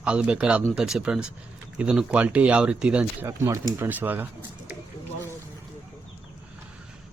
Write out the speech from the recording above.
ಅದು ಬೇಕಾದ್ರೆ ಅದನ್ನು ತರಿಸಿ ಫ್ರೆಂಡ್ಸ್. ಇದನ್ನು ಕ್ವಾಲಿಟಿ ಯಾವ ರೀತಿ ಇದೆ ಅಂತ ಚೆಕ್ ಮಾಡ್ತೀನಿ ಫ್ರೆಂಡ್ಸ್ ಇವಾಗ.